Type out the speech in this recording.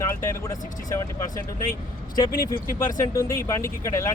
నాలుగు టైర్లు కూడా 60-70% ఉన్నాయి. స్టెప్ని 50% ఉంది. ఈ బండికి ఇక్కడ ఎలాంటి